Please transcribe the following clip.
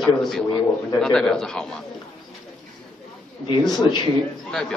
就是属于我们的这个林市区。代表。